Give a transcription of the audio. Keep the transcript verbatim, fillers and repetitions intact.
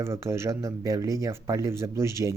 В окруженном Берлине впали в заблуждение.